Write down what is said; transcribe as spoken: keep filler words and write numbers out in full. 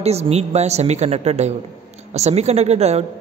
What is meant by a semiconductor diode? A semiconductor diode.